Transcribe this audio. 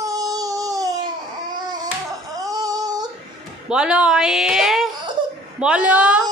বলো অয়ে, বলো।